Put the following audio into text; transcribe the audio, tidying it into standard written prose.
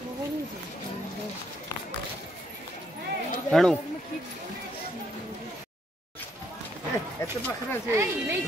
ହେଣୁ। ଏତେ ପାଖରେ ଅଛି।